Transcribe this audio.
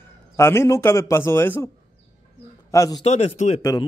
A mí nunca me pasó eso. Asustón estuve, pero